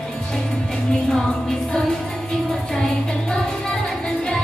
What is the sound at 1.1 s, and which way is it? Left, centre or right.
Music, centre.